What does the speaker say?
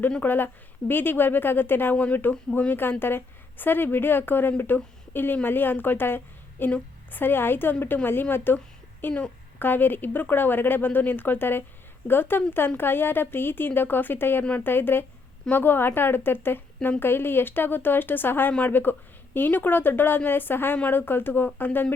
ದುಡ್ಡನ್ನು ಕೊಡಲ್ಲ, ಬೀದಿಗೆ ಬರಬೇಕಾಗತ್ತೆ ನಾವು ಅಂದ್ಬಿಟ್ಟು ಭೂಮಿಕಾ ಅಂತಾರೆ. ಸರಿ ಬಿಡು ಅಕ್ಕವ್ರು ಅಂದ್ಬಿಟ್ಟು ಇಲ್ಲಿ ಮಲ್ಲಿ ಅಂದ್ಕೊಳ್ತಾಳೆ. ಇನ್ನು ಸರಿ ಆಯಿತು ಅಂದ್ಬಿಟ್ಟು ಮಲ್ಲಿ ಮತ್ತು ಇನ್ನು ಕಾವೇರಿ ಇಬ್ಬರು ಕೂಡ ಹೊರಗಡೆ ಬಂದು ನಿಂತ್ಕೊಳ್ತಾರೆ. ಗೌತಮ್ ತನ್ನ ಕೈಯಾರ ಪ್ರೀತಿಯಿಂದ ಕಾಫಿ ತಯಾರು ಮಾಡ್ತಾ ಇದ್ರೆ ಮಗು ಆಟ ಆಡುತ್ತಿರುತ್ತೆ. ನಮ್ಮ ಕೈಲಿ ಎಷ್ಟಾಗುತ್ತೋ ಅಷ್ಟು ಸಹಾಯ ಮಾಡಬೇಕು, ನೀನು ಕೂಡ ದೊಡ್ಡೋಳಾದ್ಮೇಲೆ ಸಹಾಯ ಮಾಡೋದು ಕಲ್ತುಕೋ ಅಂತಂದ್ಬಿಟ್ಟು.